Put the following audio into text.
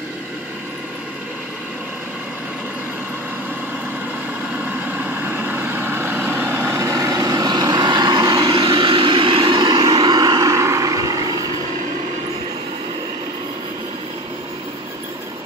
(no speech)